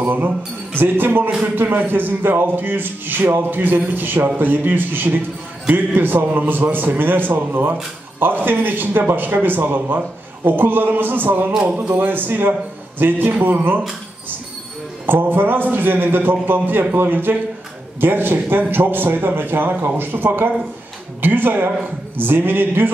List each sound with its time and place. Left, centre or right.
0.0 s a man's voice: right
11.6 s speech: right
11.9 s speech: right
15.0 s a man's voice: right